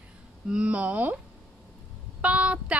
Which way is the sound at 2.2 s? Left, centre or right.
Centre.